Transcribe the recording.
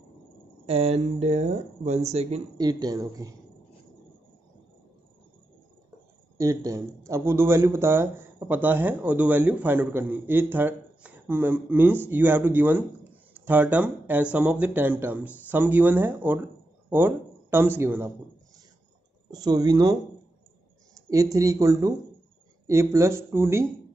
And one second, a10, okay, a10 आपको दो value पता है और दो value find out करनी। A third means you have to given third term and sum of the 10 terms, sum given है और terms given आपको। So we know a3 equal to a plus 2d।